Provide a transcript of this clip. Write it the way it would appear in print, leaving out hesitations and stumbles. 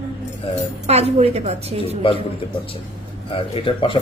5 ভরিতে পাচ্ছে। 5 ভরিতে পাচ্ছেন। আর এটার পাশাপাশি।